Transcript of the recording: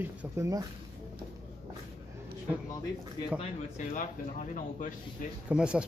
Certainement. Je vais vous demander d'éteindre votre cellulaire et de le ranger dans vos poches, s'il vous plaît. Comment ça se